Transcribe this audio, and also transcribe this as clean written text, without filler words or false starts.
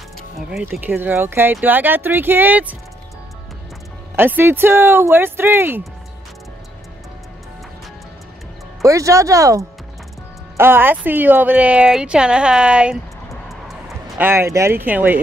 All right, the kids are okay. Do I got three kids? I see two. Where's three? Where's JoJo? Oh, I see you over there. You trying to hide? All right, Daddy can't wait.